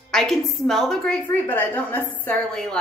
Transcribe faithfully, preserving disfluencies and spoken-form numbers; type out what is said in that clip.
I can smell the grapefruit, but I don't necessarily like.